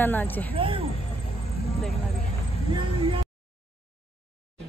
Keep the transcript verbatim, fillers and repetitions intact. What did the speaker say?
नाचे देखना भी।